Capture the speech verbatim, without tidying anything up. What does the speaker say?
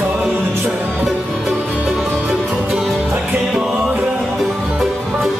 Caught in a trap. I can't walk out.